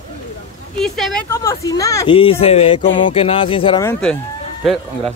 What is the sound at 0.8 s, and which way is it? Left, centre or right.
Speech, centre.